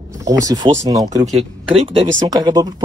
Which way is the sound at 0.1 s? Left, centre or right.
Centre.